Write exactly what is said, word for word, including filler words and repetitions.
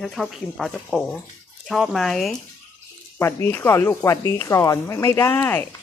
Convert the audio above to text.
ชอบกินปลาท่องโกชอบไหม หวัดดีก่อนลูกหวัดดีก่อนไม่ไม่ได้